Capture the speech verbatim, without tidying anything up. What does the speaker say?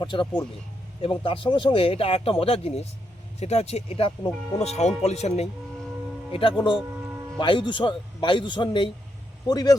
খরচাটা পড়বে। এবং তার সঙ্গে সঙ্গে এটা একটা মজার জিনিস, সেটা হচ্ছে এটা কোনো কোনো সাউন্ড পলিউশন নেই, এটা কোনো বায়ু দূষণ বায়ু দূষণ নেই, পরিবেশ।